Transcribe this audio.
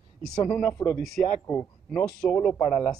Y son un afrodisíaco no solo para las